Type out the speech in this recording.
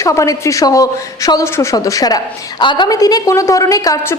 সভানেত্রী সহ সদস্য সদস্যরা। আগামী দিনে কোনো ধরনের কার্য।